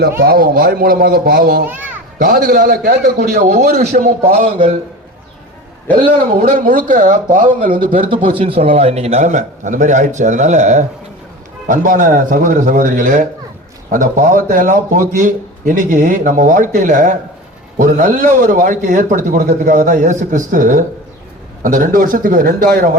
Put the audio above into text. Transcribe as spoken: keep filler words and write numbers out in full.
பாவம், வாய் மூலமாக பாவம், காதுகளால கேட்கக்கூடிய ஒவ்வொரு விஷயமும் பாவங்கள், எல்லாம் நம்ம உடல் முழுக்க பாவங்கள் வந்து பெருத்து போச்சுன்னு சொல்லலாம். இன்னைக்கு நிலைமை அந்த மாதிரி ஆயிடுச்சு. அதனால அன்பான சகோதர சகோதரிகளே, அந்த பாவத்தை எல்லாம் போக்கி இன்னைக்கு நம்ம வாழ்க்கையில ஒரு நல்ல ஒரு வாழ்க்கையை ஏற்படுத்தி கொடுக்கறதுக்காக தான் இயேசு கிறிஸ்து அந்த ரெண்டு வருஷத்துக்கு ரெண்டாயிரம்.